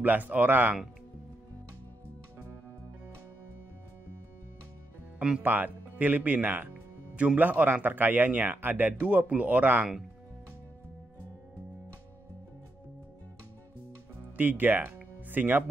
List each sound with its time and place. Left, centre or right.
0.0 s a man's voice: right
5.4 s a man's voice: right
14.3 s music: right